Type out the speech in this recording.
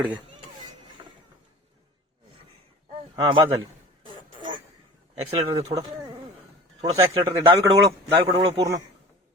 घे. हां, बाद झाली. ॲक्सिलेटर दे थोडं, थोडंसं ॲक्सिलेटर दे. डावीकडे वळव, डावीकडे वळव पूर्ण.